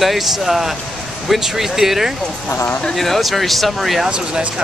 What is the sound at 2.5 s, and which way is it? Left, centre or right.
Speech, left.